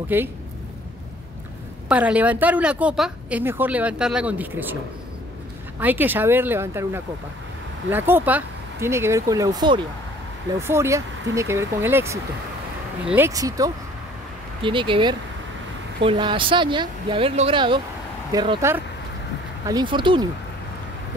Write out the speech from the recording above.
¿Ok? Para levantar una copa es mejor levantarla con discreción. Hay que saber levantar una copa. La copa tiene que ver con la euforia. La euforia tiene que ver con el éxito. El éxito tiene que ver con la hazaña de haber logrado derrotar al infortunio.